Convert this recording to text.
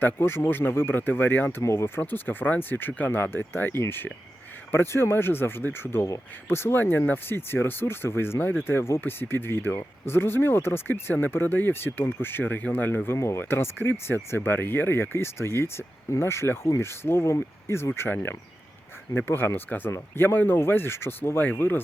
Також можна вибрати варіант мови французька Франції чи Канади та інші. Працює майже завжди чудово. Посилання на всі ці ресурси ви знайдете в описі під відео. Зрозуміло, транскрипція не передає всі тонкощі регіональної вимови. Транскрипція — це бар'єр, який стоїть на шляху між словом і звучанням. Непогано сказано. Я маю на увазі, що слова і вирази.